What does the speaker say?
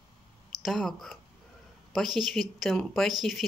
Так, пахифитум.